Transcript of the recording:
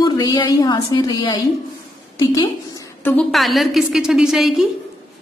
रे आई, यहां से रे आई, ठीक है, तो वो पैरेलल किसके चली जाएगी?